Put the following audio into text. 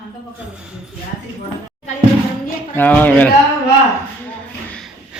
அந்த பக்கம் இருக்கும். ராத்திரி போனா. ஆ, வேற. வா.